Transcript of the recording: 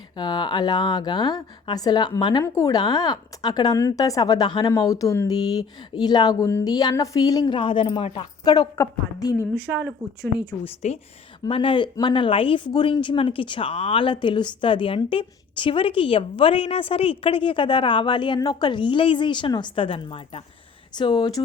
అలాగా అసలు మనం కూడా అక్కడంతా శవదహనం అవుతుంది, ఇలాగుంది అన్న ఫీలింగ్ రాదనమాట. అక్కడ ఒక్క 10 నిమిషాలు కూర్చుని చూస్తే మన మన లైఫ్ గురించి మనకి చాలా తెలుస్తుంది. అంటే చివరికి ఎవరైనా సరే ఇక్కడికే కదా రావాలి అన్న ఒక రియలైజేషన్ వస్తుంది అనమాట. సో.